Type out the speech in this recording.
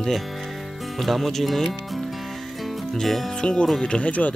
뭐 나머지는 이제 숨고르기를 해줘야.